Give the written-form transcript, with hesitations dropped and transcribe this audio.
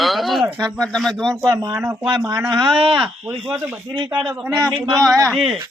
ખબર. સરપંચ, તમે જોન, કોઈ માનો, કોઈ માનો, હા. પોલીસ વાળા તો બધી રહી કાઢે. અને આ બુડો આયા. બધી.